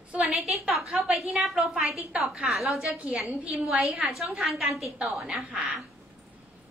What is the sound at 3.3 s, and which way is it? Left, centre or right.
Speech, right.